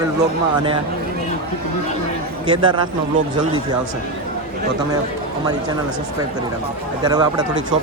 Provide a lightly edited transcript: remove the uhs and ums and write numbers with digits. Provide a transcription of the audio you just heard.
બ્લોગમાં અને કેદારનાથનો બ્લોગ જલ્દીથી આવશે, તો તમે અમારી ચેનલને સબસ્ક્રાઈબ કરી રાખજો. અત્યારે હવે આપણે થોડીક શોપિંગ.